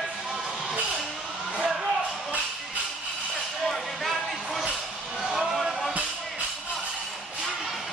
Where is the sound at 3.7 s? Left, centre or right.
Centre.